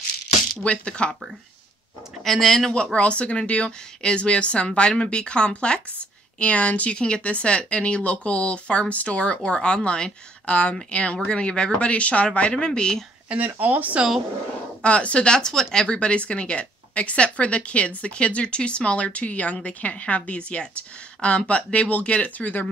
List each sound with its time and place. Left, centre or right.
0.7 s speech: left
2.2 s a man's voice: centre
2.7 s speech: left
13.3 s speech: right
14.8 s speech: left